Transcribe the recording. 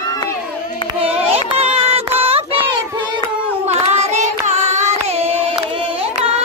हे बागों पे फिरूं मारे मारे।